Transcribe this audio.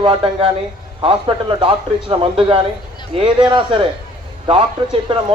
వాడడం కానీ, హాస్పిటల్లో డాక్టర్ ఇచ్చిన మందు కానీ, ఏదైనా సరే డాక్టర్ చెప్పిన.